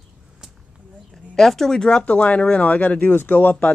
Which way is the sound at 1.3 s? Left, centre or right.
Centre.